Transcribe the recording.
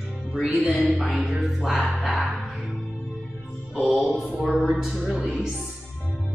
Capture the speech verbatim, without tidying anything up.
Breathe in, find your flat back. Fold forward to release.